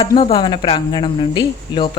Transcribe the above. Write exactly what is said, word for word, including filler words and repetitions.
పద్మభవన ప్రాంగణం నుండి లోప.